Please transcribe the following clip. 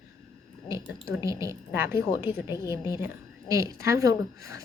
นี่ตัวนี้นี่ดาบที่โหดที่สุดในเกมนี้เนี่ย นี่ท่านผู้ชมดู